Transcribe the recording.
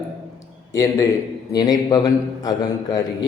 என்று நினைப்பவன் அகங்காரியே.